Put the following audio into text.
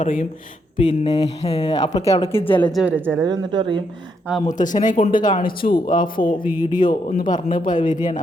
പറയും. പിന്നെ അപ്പോഴേക്ക് അവിടേക്ക് ജലജ വരും. ജലജ വന്നിട്ട് പറയും, ആ മുത്തശ്ശനെ കൊണ്ട് കാണിച്ചു ആ വീഡിയോ എന്ന് പറഞ്ഞ് വരികയാണ്.